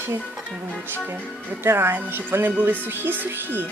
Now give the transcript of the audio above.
Ручки витираємо, щоб вони були сухі-сухі.